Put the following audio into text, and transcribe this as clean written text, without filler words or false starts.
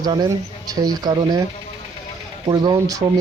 জানেন, সেই কারণে পরিবহন শ্রমিক।